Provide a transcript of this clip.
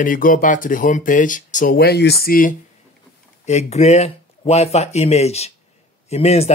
And you go back to the home page. So when you see a gray Wi-Fi image, it means that